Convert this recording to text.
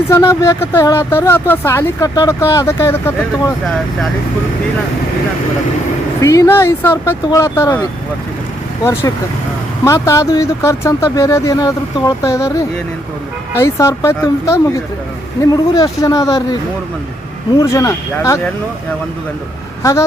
ಜನ ಬೇಕಂತ ಹೇಳತ್ತಾರ ಅಥವಾ ಸಾಲಿ ಕಟ್ಟಡಕ್ಕ ಅದಕ್ಕೆ ಇದಕ್ಕಂತ ತಗೊಳ? ಶಾಲಿ ಸ್ಕೂಲ್ ಫೀನ ಮೇಡಮ್. ಫೀನ 5,000 ರೂಪಾಯಿ ತಗೊಳತ್ತಾರ ರೀ? ವರ್ಷಕ್ಕೆ. ವರ್ಷಕ್ಕೆ. ಮತ್ತು ಅದು ಇದು ಖರ್ಚು ಅಂತ ಬೇರೆದು ಏನಾದ್ರು ತಗೊಳ್ತಾ ಇದಾರೆ ರೀ? ಏನೇನು ತೊಗೊಂಡು. 5,000 ರೂಪಾಯಿ ತುಂಬ್ತಾ ಮುಗೀತ್ರಿ. ನಿಮ್ಮ ಹುಡುಗರು ಎಷ್ಟು ಜನ ಅದಾರ ರೀ? ಮೂರು ಮಂದಿ. ಮೂರು ಜನ. ಎರಡು ಹೆಣ್ಣು, ಒಂದು ಗಂಡು. ಹಾಗಾದ್ರೆ.